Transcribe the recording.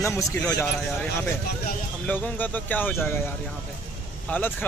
मुश्किल हो जा रहा है यार यहाँ पे हम लोगों का, तो क्या हो जाएगा यार यहाँ पे, हालत खराब।